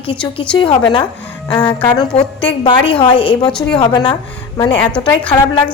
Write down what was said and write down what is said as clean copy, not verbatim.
কিছুই হবে না, কারণ প্রত্যেকবারই হয়, এই বছরই হবে না। মানে এতটাই খারাপ লাগছে।